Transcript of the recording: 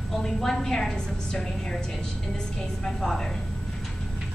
Only one parent is of Estonian heritage, in this case, my father.